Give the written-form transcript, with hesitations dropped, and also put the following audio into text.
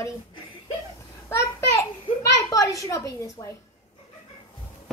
My body should not be this way.